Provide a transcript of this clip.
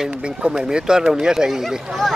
Ven comer, mire todas reunidas ahí.